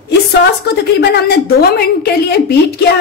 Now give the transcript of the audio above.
इस सॉस को तकरीबन हमने 2 मिनट के लिए बीट किया।